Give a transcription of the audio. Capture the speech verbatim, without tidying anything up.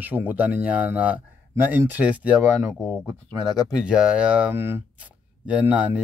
Swi hungutani nyana na interest ya vanhu ku ku tsutsumela ka page ya ya ya nani.